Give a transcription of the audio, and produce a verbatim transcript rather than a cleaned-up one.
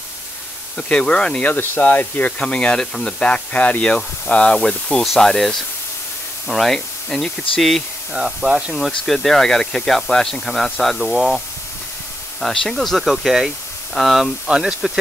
Okay, we're on the other side here, coming at it from the back patio, uh, where the pool side is. All right, and you can see uh, flashing looks good there. I got a kick out flashing come outside of the wall. Uh, shingles look okay. Um, on this particular